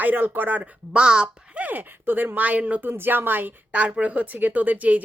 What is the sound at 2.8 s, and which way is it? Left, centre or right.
Speech, right.